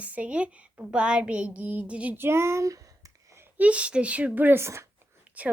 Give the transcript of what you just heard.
Elbiseyi bu Barbie'ye giydireceğim. İşte şu burası.